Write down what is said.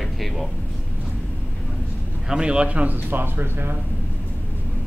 Table. How many electrons does phosphorus have?